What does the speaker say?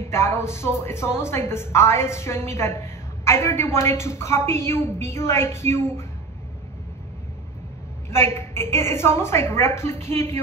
That also, it's almost like this eye is showing me that either they wanted to copy you, be like you, like it's almost like replicate.